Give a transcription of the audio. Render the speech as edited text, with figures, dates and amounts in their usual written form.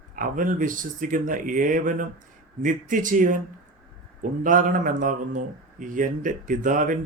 അവനിൽ വിശ്വസിക്കുന്ന ഏവനും നിത്യജീവൻ ഉണ്ടാകണമെന്നാകുന്നു എന്റെ പിതാവിന്റെ.